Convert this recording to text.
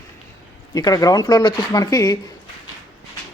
ఇక్కడ గ్రౌండ్ ఫ్లోర్లో వచ్చేసి మనకి.